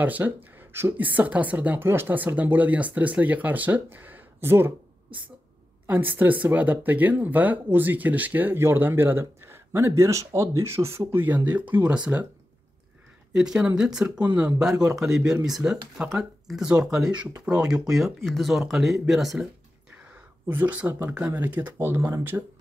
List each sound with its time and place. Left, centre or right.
0.0 s speech: right
11.2 s speech: right
13.3 s speech: centre
14.2 s speech: centre
14.6 s speech: centre
20.4 s speech: right